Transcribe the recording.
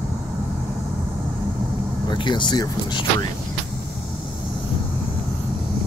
But I can't see it from the street.